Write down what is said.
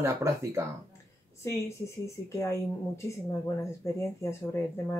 Buena práctica. Sí, sí que hay muchísimas buenas experiencias sobre el tema.